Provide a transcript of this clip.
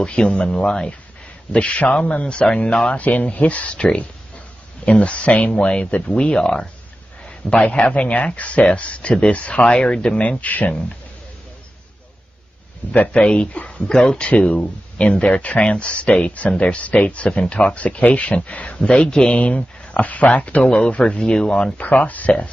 Human life. The shamans are not in history in the same way that we are. By having access to this higher dimension that they go to in their trance states and their states of intoxication, they gain a fractal overview on process.